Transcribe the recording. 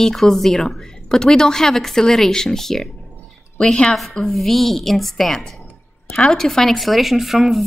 Equals 0. But we don't have acceleration here. We have V instead. How to find acceleration from